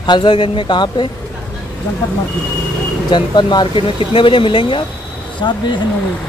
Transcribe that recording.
हजरतगंज में कहाँ पे? जनपद मार्केट। जनपद मार्केट में कितने बजे मिलेंगे आप? 7 बजे से 9 बजे।